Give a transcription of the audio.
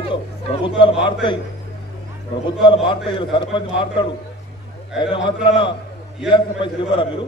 ప్రభుత్వాలు మారుతాయి, ప్రభుత్వాలు మారుతాయి, సర్పంచ్ మారుతాడు, అయినా మాత్రాన ఇవ్వాల్సిన పైసలు ఇవ్వరా మీరు?